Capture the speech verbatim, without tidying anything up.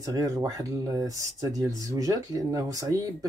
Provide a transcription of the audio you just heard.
غير واحد الستة ديال الزوجات لأنه صعيب.